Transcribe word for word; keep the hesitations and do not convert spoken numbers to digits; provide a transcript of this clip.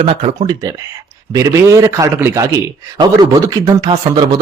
ಕಳ್ಕೊಂಡಿದ್ದೇವೆ. ಬೇರೆ ಬೇರೆ ಕಾರಣಗಳಿಗಾಗಿ ಅವರು ಬದುಕಿದ್ದಂತಹ ಸಂದರ್ಭದಲ್ಲಿ.